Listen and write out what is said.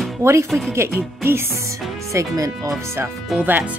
What if we could get you this segment of stuff or that?